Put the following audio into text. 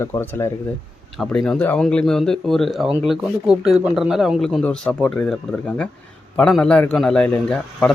குறைச்சலாக இருக்குது அப்படின்னு வந்து அவங்களுமே வந்து ஒரு அவங்களுக்கு வந்து கூப்பிட்டு இது பண்ணுறதுனால அவங்களுக்கு வந்து ஒரு சப்போர்ட் இதில் கொடுத்துருக்காங்க. படம் நல்லா இருக்கும், நல்லா இல்லைங்க. படம்.